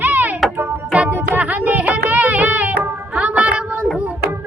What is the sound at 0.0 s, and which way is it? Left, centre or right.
Music, right.